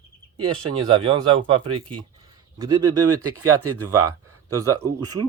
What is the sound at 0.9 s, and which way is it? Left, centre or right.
Speech, centre.